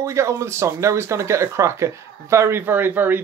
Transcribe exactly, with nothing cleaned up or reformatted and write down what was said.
Before we get on with the song, Noah's gonna get a cracker. Very, very, very,